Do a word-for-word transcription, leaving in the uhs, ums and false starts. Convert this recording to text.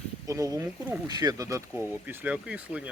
По новому кругу ще додатково після окислення.